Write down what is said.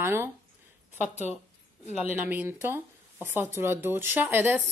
Ho fatto l'allenamento, ho fatto la doccia e adesso.